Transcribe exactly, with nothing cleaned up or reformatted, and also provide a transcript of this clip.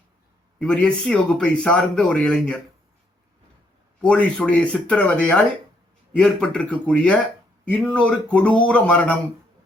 இவர் எஸ்சி வகுப்பை சார்ந்த ஒரு இளைஞர். போலீசுடைய சித்திரவதையால் ஏற்பட்டிருக்கக்கூடிய இன்னொரு கொடூர மரணம்.